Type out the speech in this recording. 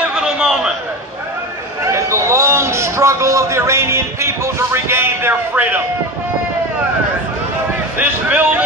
Pivotal moment in the long struggle of the Iranian people to regain their freedom. This building.